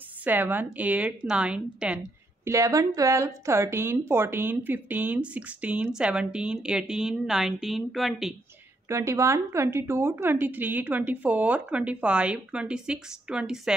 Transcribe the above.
7, 8, 9, 10, 11, 12, 13, 14, 15, 16, 17, 18, 19, 20, 21, 22, 23, 24, 25, 26, 27.